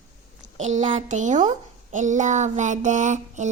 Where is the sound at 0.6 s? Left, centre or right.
Right.